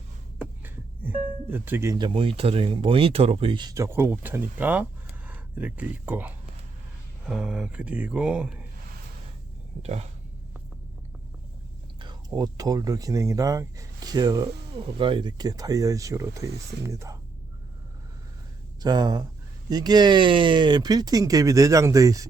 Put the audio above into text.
이쪽에 이제 모니터로 보이시죠? 고급차니까 이렇게 있고, 그리고 자, auto hold 기능이랑 기어가 이렇게 다이얼식으로 되어 있습니다. 자, 이게 빌트인 갭이 내장되어